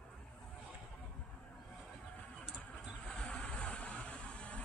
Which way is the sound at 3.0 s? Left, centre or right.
Centre.